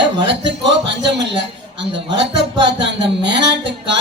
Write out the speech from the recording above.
வளத்துக்கோ பஞ்சம் இல்ல. அந்த வளத்தை பார்த்த அந்த மேனாட்டு.